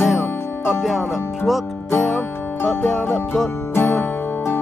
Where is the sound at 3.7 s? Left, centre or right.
Left.